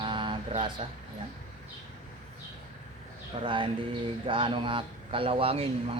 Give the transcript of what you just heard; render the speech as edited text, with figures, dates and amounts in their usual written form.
Grasa. Ayan. Para hindi gaano nga kalawangin mga.